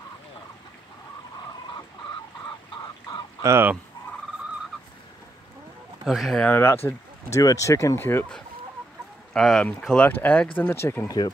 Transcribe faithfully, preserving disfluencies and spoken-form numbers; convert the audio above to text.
Oh. Okay, I'm about to do a chicken coop. Um, collect eggs in the chicken coop.